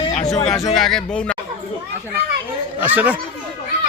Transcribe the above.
আসুক আসুক, আগে বউ না আসে না।